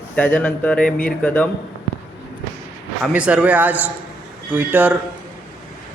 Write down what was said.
त्याच्यानंतर आहे मीर कदम. आम्ही सर्व आज ट्विटर.